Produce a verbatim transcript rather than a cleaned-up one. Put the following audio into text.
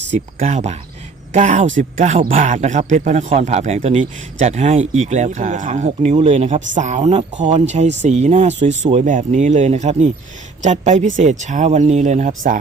สิบเก้า บาท เก้าสิบเก้า บาทนะครับเพชรพระนครผ่าแผงตัวนี้จัดให้อีกแล้วครับกระถางหกนิ้วเลยนะครับ สาวนครชัยศรีหน้าสวยๆแบบนี้เลยนะครับ นี่จัดไปพิเศษเช้าวันนี้เลยนะครับสาว